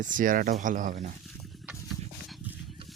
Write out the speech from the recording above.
চেহারাটা ভালো হবে না।